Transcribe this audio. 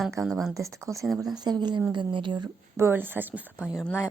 Kankam da bana destek olsa yine buradan sevgilerimi gönderiyorum. Böyle saçma sapan yorumlar.